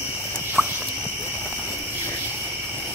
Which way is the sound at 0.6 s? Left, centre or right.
Centre.